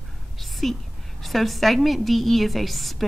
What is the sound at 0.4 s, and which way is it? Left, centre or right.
Whispering, centre.